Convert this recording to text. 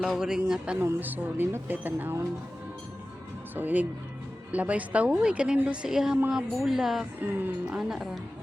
Flowering nga tanom, so nindot kay tan-awon. So inig labay sa tawo, uy, kanindot sa iyang mga bulak. Ana ra.